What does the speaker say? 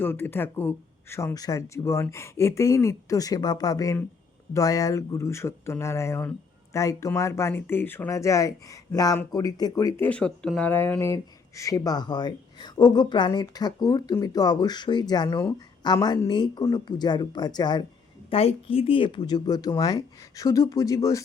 চলতে থাকুক সংসার জীবন, এতেই নিত্য সেবা পাবেন দয়াল গুরু সত্যনারায়ণ। তাই তোমার বাণীতেই শোনা যায়, নাম করিতে করিতে সত্যনারায়ণের সেবা হয়। ওগো প্রাণের ঠাকুর, তুমি তো অবশ্যই জানো আমার নেই কোনো পূজার উপাচার, তাই কি দিয়ে পুজিব তোমায়? শুধু পুজিব।